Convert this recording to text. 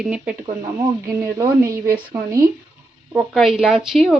గిన్నె పెట్టుకుందాము. గిన్నెలో నెయ్యి వేసుకొని ఒక ఇలాచి,